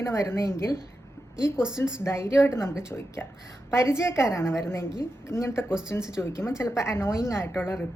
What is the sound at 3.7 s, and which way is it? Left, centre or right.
A woman's voice, left.